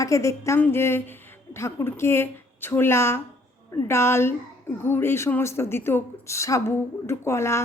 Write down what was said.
মাকে দেখতাম যে ঠাকুরকে ছোলা, ডাল, গুড় এই সমস্ত দিত, সাবু, একটু কলা।